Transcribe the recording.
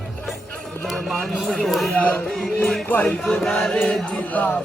মানুষ হইয়া তুমি কয়জনারে দিবা।